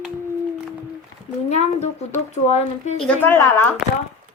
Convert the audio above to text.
눈양도 구독, 좋아요는 필수. 이거 잘라라.